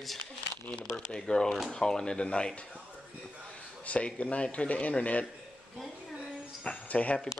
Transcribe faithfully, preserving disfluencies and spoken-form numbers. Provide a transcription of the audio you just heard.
Me and the birthday girl are calling it a night. Say goodnight to the internet. Good night. Say happy